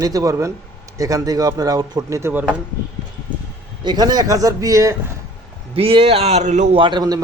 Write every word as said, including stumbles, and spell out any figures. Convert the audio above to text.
নিতে পারবেন, এখান থেকেও আপনারা আউটপুট নিতে পারবেন। এখানে এক হাজার বিএ বিএ আর হলো ওয়াটের মধ্যে।